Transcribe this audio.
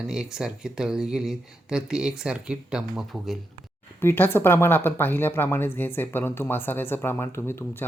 आणि एकसारखी तळली गेली तर ती एकसारखी टम्म फुगेल. पिठाचं प्रमाण आपण पाहिल्याप्रमाणेच घ्यायचं आहे, परंतु मसाल्याचं प्रमाण तुम्ही तुमच्या